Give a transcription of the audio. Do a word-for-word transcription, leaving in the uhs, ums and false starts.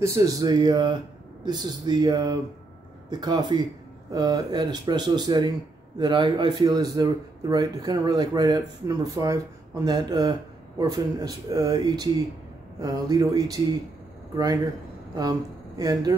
This is the uh, this is the uh, the coffee uh, at espresso setting that I, I feel is the the right kind of like right at number five on that uh, Orphan uh, E T uh, Lido E T grinder, um, and there's.